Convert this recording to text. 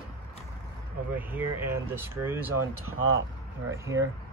Over here, and the screws on top right here.